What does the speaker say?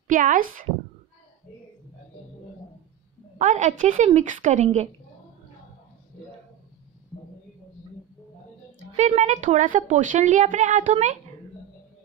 प्याज और अच्छे से मिक्स करेंगे। फिर मैंने थोड़ा सा पोर्शन लिया अपने हाथों में।